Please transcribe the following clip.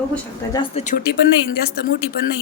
बघू शकता, जास्त छोटी पण नाही आणि जास्त मोठी पण नाही.